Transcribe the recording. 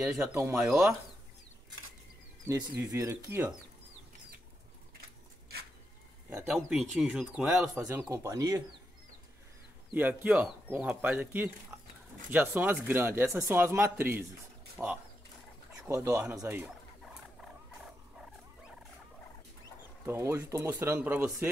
Elas já estão maior. Nesse viveiro aqui, ó. Tem até um pintinho junto com elas, fazendo companhia. E aqui, ó, com o rapaz aqui, já são as grandes. Essas são as matrizes, ó. As codornas aí, ó. Então hoje estou mostrando para vocês.